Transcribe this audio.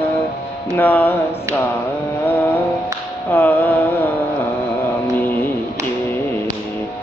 ना सा मी.